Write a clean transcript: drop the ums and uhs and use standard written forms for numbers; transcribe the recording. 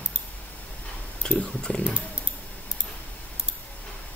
Trừ 0,5.